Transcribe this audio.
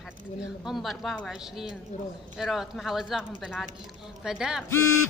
حد، هم 24 قيراط ما هوزعهم بالعدل. فده.